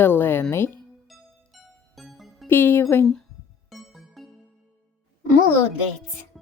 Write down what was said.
Зелений півень. Молодець.